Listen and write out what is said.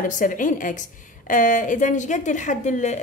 70 x. إذا إيش قد الحد؟